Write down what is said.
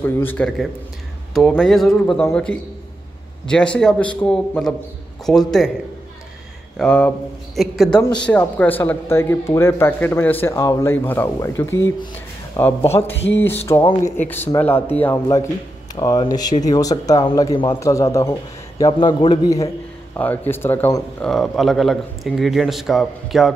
को यूज़ करके। तो मैं ये ज़रूर बताऊंगा कि जैसे ही आप इसको मतलब खोलते हैं, एकदम से आपको ऐसा लगता है कि पूरे पैकेट में जैसे आंवला ही भरा हुआ है, क्योंकि बहुत ही स्ट्रॉन्ग एक स्मेल आती है आंवला की। निश्चित ही हो सकता है आंवला की मात्रा ज़्यादा हो या अपना गुड़ भी है, किस तरह का अलग अलग इंग्रेडिएंट्स का क्या।